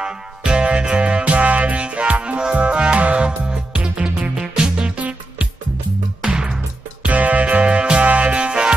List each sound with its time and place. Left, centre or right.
0.0 s music: centre
6.2 s music: centre
7.0 s music: right